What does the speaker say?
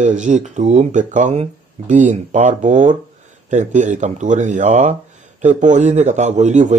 Zikhlum, bekang, bean, parbawr heng te ei tam tur a ni a. Hei pawh hi ni khatah vawi li vawi.